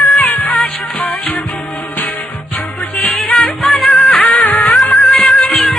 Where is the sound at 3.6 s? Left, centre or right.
Centre.